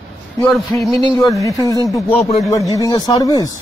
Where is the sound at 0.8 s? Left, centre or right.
Centre.